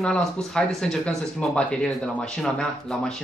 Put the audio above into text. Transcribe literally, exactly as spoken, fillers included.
Am spus, haide să încercăm să schimbăm bateriile de la mașina mea la mașina.